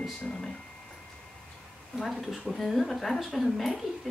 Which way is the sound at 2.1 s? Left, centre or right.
Centre.